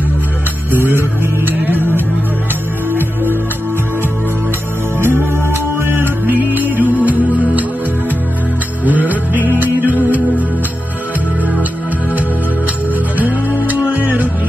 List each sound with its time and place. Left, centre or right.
0.7 s music: right
4.9 s music: right
9.1 s music: right
13.6 s music: right